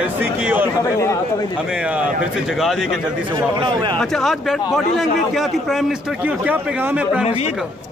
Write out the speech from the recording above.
की और हमें फिर से जगा दे के जल्दी से वापस। अच्छा, आज बॉडी लैंग्वेज क्या थी प्राइम मिनिस्टर की और क्या पैगाम है प्राइम मिनिस्टर का?